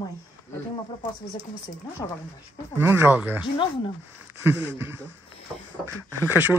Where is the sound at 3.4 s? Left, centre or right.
Centre.